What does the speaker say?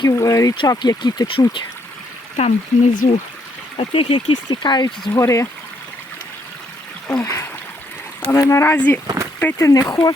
Річок, які течуть там внизу, а тих, які стікають з гори. Але наразі пити не хочу.